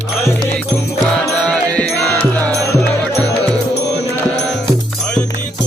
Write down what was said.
हळदी कुंकाचा देवीचा मळवट भरून. हळदी.